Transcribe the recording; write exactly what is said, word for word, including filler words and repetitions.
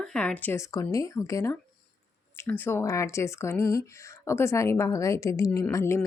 Add చేసుకోండి, ఓకేనా? So add చేసుకొని ఒకసారి బాగా అయితే దీన్ని మళ్ళీ.